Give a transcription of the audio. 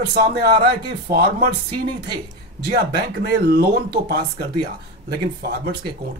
सामने आ रहा है कि फार्मर्स ही नहीं थे। जी हां, बैंक ने लोन तो पास कर दिया लेकिन फार्मर्स के अकाउंट।